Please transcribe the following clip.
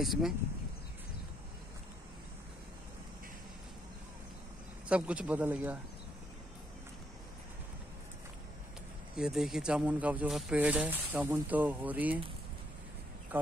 इसमें सब कुछ बदल गया। ये देखिए जामुन का जो है पेड़ है, जामुन तो हो रही है।